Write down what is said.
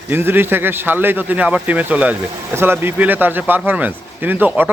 Injury থেকে সারলেই তো তিনি আবার টিমে চলে আসবে। এছাড়া বিপিএলে তার যে পারফরমেন্স, তিনি তো।